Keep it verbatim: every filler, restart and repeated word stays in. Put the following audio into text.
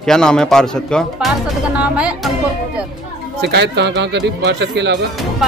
क्या नाम है पार्षद का? पार्षद का नाम है अंकुर गुर्जर। शिकायत कहाँ कहाँ करी पार्षद के अलावा?